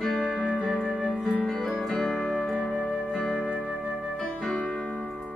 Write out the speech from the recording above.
(no speech)